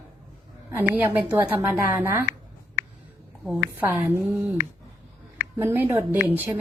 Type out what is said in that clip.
อันนี้ยังเป็นตัวธรรมดานะ โคดฟานี่ มันไม่โดดเด่นใช่ไหม